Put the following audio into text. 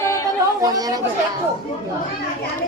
ભણિયાના ઘરમાં.